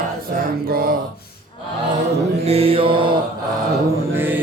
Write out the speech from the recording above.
Saṅgho āhuneyyo pāhuneyyo.